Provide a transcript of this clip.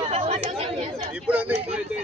你不能。